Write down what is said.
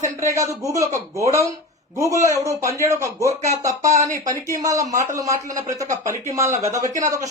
సెంటరే కాదు, గూగుల్ ఒక గోడౌన్, గూగుల్లో ఎవడు పనిచేయడు ఒక గోర్ఖా తప్ప అని పనికి మాల మాటలు మాట్లాడిన ప్రతి ఒక్క పనికి మాల వెదవకి నాదొక.